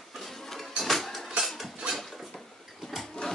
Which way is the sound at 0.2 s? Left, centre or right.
Centre.